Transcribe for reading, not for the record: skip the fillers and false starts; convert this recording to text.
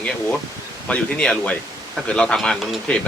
เงี้ยโอ้มาอยู่ที่นี่รวย ถ้าเกิดเราทำงานกรุงเทพ